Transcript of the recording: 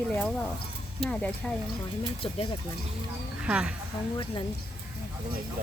ที่แล้วเปล่าน่าจะใช่นะ ขอให้แม่จดได้แบบนั้น ค่ะ เพราะงวดนั้น